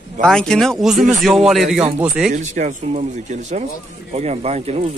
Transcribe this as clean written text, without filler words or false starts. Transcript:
Bankini o'zimiz yopib oladigan bo'lsak, kelishgan summamizga kelishamiz, qolgan bankini o'zi.